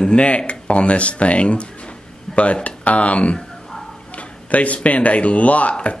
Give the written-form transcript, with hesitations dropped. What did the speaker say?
Neck on this thing, but they spend a lot of